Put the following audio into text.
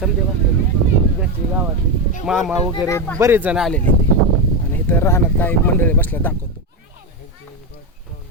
समजे बसले घरचे, गावातले मामा वगैरे बरेच जण आलेले ते. आणि इथं रानात काही मंडळी बसल्या, दाखवतो.